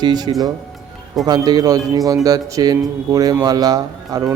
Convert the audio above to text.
ছিল। ওখান থেকে রজনীগন্ধার চেন, গোড়ে মালা আর।